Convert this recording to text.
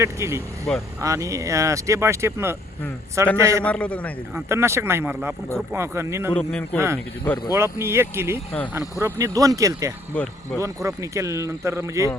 केली आणि step by स्टेपनं तणनाशक मारलं होतं का नाही त्याच्यात? तणनाशक नाही मारलं आपण. खुरपणी आणि कोळपणी केली. बर बर कोळपणी एक केली आणि खुरपणी दोन केल त्या. बर बर दोन खुरपणी केल्यानंतर म्हणजे.